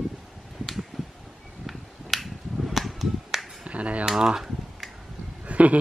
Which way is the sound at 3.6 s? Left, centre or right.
Right.